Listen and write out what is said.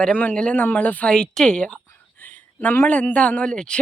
അവരെ മുന്നിൽ നമ്മൾ ഫൈറ്റ് ചെയ്യുക. നമ്മളെന്താണോ ലക്ഷ്യം.